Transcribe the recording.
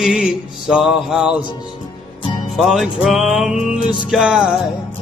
Saw houses falling from the sky.